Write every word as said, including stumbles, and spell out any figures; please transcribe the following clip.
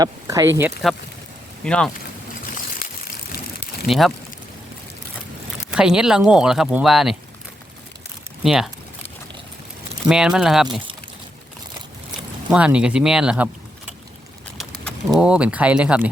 ครับไข่เห็ดครับ พี่น้อง นี่ครับ ไข่เห็ดละโงกเหรอครับ ผมว่านี่ เนี่ย แมนมันเหรอครับนี่ ว่าหันนี่ก็สิแมนเหรอครับ โอ้เป็นไข่เลยครับนี่